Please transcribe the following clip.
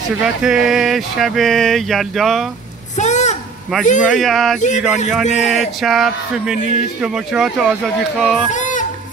مناسبت شب یلدا، مجموعه از ایرانیان چپ، فمینیست، دموکرات و آزادیخواه.